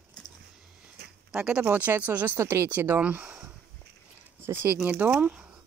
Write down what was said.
Так, это получается уже 103-й дом. Соседний дом.